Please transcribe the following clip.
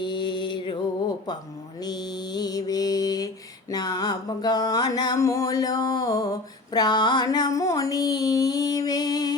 రూపము నీవే, నా గానములో ప్రాణము నీవే.